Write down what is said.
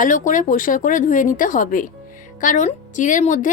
ভালো করে পরিষ্কার করে ধুয়ে নিতে হবে, কারণ চিড়ের মধ্যে।